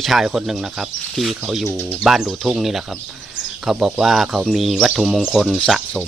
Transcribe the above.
ชายคนหนึ่งนะครับ ที่เขาอยู่บ้านดูทุ่งนี่แหละครับ เขาบอกว่าเขามีวัตถุมงคลสะสม